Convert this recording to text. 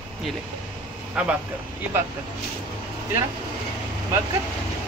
ये ले, अब बात कर, ये बात कर, इधर बात कर।